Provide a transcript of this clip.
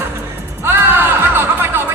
เออไปต่อครับไปต่อไป